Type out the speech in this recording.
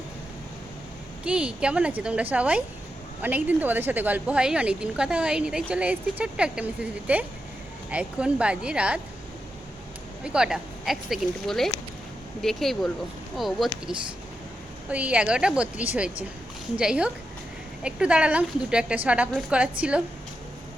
কি কেমন আছে তোমরা সবাই? অনেকদিন তোমাদের সাথে গল্প হয়নি, অনেকদিন কথা হয়নি, তাই চলে এসেছি ছোট্ট একটা মেসেজ দিতে। এখন বাজে রাত ওই কটা, এক সেকেন্ড বলে দেখেই বলবো। ও 32, ওই 11টা 32 হয়েছে। যাই হোক, একটু দাঁড়ালাম, দুটো একটা শর্ট আপলোড করার ছিল।